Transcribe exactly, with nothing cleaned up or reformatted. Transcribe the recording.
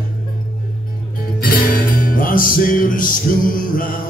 I sailed a schooner round.